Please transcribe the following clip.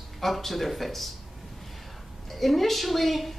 up to their face. Initially,